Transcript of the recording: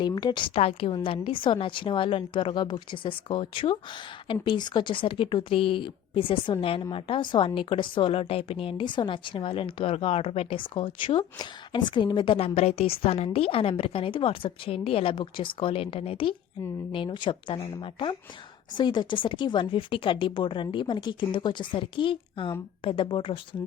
Limited stock ఉందండి. So నచ్చిన వాళ్ళు అండ్ త్వరగా బుక్ చేసేసుకోవచ్చు. అండ్ పీస్కి వచ్చేసరికి 2-3 పీసెస్ ఉన్నాయన్నమాట. సో అన్నీ కూడా సోల్ అవుట్ అయిపోయినాయండి. సో నచ్చిన వాళ్ళు అండ్ త్వరగా ఆర్డర్ పెట్టేసుకోవచ్చు. అండ్ స్క్రీన్ మీద నెంబర్ అయితే ఇస్తానండి. ఆ నెంబర్కి అనేది వాట్సాప్ చేయండి. ఎలా బుక్ చేసుకోవాలి ఏంటనేది నేను చెప్తానన్నమాట. సో ఇది వచ్చేసరికి 150 కడ్డీ బోర్డర్ అండి. మనకి కిందకు వచ్చేసరికి పెద్ద బోర్డర్ వస్తుంది.